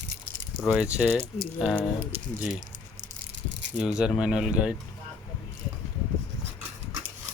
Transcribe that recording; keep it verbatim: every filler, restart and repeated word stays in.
রয়েছে জি, user manual guide.